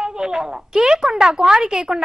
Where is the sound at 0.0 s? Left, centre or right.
Right.